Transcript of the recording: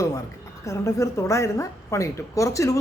Mark. അപ്പോൾ current affair തൊടായിരുന്ന പണി കിട്ടും. കുറച്ച്.